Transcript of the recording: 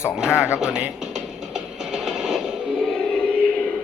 25 ครับตัวนี้